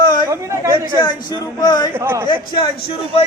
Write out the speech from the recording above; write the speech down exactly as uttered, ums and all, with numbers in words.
एकशे ऐंशी रुपये, एकशे ऐंशी रुपये.